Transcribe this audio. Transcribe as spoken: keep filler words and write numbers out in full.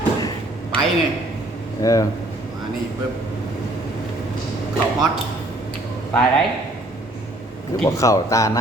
ไปเนี่ย เออ มานี่ปึ๊บ เข้าฮอต ไปไหน คือบ่เข้าตา.